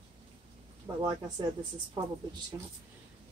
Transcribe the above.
But like I said, this is probably just going to